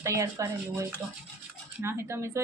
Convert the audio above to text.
તૈયાર કરેલું હોય તો. ના તમે જોઈ.